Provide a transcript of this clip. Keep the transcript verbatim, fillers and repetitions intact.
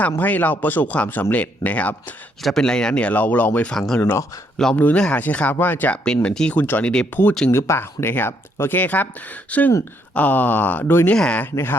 ทำให้เราประสบความสำเร็จนะครับ จะเป็นอะไรนั้นเนี่ยเราลองไปฟังกันดูเนาะลองดูเนื้อหาใช่ครับว่าจะเป็นเหมือนที่คุณจอห์นนี่เดปพูดจริงหรือเปล่านะครับโอเคครับ ซึ่งเอ่อโดยเนื้อหานะครับ